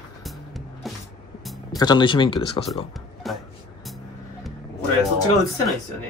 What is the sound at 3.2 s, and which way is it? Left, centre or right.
Vehicle, centre.